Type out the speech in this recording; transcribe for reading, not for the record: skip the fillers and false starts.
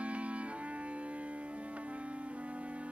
(no speech)